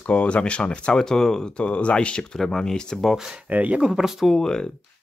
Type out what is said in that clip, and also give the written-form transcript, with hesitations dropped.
Zamieszane, w całe to zajście, które ma miejsce, bo jego po prostu.